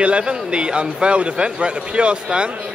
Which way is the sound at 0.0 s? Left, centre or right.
Right.